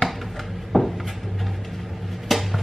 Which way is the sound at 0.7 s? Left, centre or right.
Left.